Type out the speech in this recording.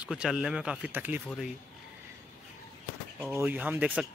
उसको चलने में काफ़ी तकलीफ़ हो रही है। और यहाँ हम देख सकते।